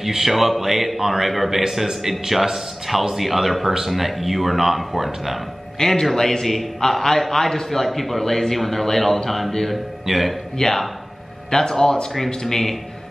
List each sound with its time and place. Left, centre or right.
0.0 s a man's voice: centre
5.8 s a man's voice: centre
11.5 s a man's voice: centre